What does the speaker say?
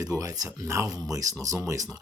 Відбувається навмисно, зумисно.